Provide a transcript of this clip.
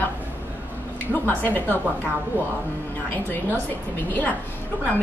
Lúc mà xem cái tờ quảng cáo của Antoninus ấy, thì mình nghĩ là lúc nào.